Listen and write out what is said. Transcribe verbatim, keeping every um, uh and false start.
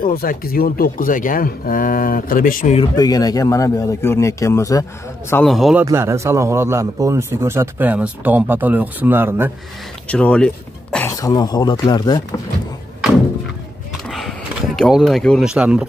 O'n sakkizga o'n to'qqiz ekan, qirq besh ming yurib qo'ygan ekan. Mana bu yoqda ko'rinayotgan bo'lsa, salon holatlari, salon holatlarini полностью ko'rsatib qo'yamiz. Tom patolog qismlarini chiroyli salon holatlarida. Oldidan ko'rinishlarini bir.